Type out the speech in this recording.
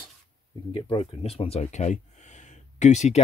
They can get broken. This one's okay. Goosey.